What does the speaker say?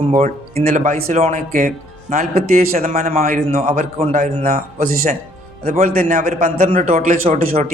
ഇന്നലെ ബാഴ്സലോണയ്ക്ക് 47% അവർക്കുണ്ടായിരുന്ന പൊസിഷൻ. അതുപോലെ തന്നെ അവർ 12 ടോട്ടൽ ഷോട്ട്.